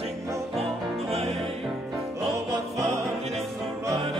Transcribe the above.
Jingle all the way. Oh, what fun it is to ride.